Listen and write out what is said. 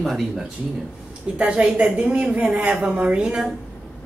Marina tinha. Itajaí that didn't even have a marina.